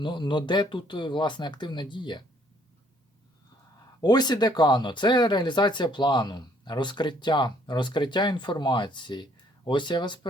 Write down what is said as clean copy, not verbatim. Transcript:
Ну де тут, власне, активна дія? Ось іде Кано, це реалізація плану, розкриття інформації. Ось я вас.